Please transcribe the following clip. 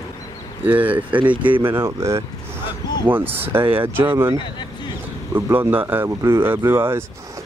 Yeah, if any gay man out there wants a German with blonde, with blue eyes.